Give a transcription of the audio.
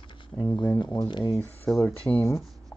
England was a filler team.